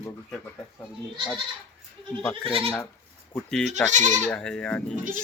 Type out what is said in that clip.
बघू शकत असाल, मी आज बकऱ्यांना कुटी टाकलेली आहे आणि.